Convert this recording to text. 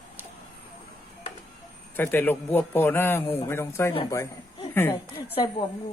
ใส่แต่ลูกบวบพอนะงูไม่ต้องใส่ลงไป ใส่บวบงู